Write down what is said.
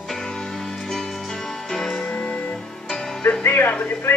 Miss Dion, would you please?